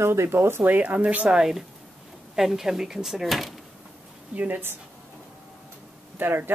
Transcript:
Though they both lay on their side and can be considered units that are